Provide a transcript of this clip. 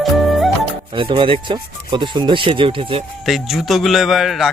মানে তোমরা দেখছো কত সুন্দর সেজে উঠেছে। তো এই জুতোগুলো এবার।